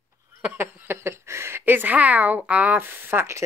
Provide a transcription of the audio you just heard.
Is how I fucked it.